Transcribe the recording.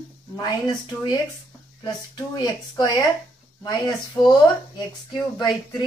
Minus 2x plus 2x square minus 4x cube by 3.